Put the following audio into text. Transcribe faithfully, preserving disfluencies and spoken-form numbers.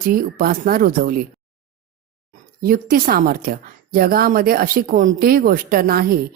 उपासना रुजवली. युक्ती सामर्थ्य. जगामध्ये अशी कोणतीही गोष्ट नाही.